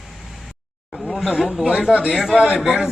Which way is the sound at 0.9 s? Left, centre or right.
Centre.